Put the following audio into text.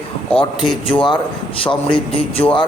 অর্থের জোয়ার, সমৃদ্ধির জোয়ার।